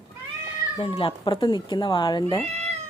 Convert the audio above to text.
ഇതുണ്ടല്ലോ അപ്പുറത്ത് നിൽക്കുന്ന വാഴന്റെ.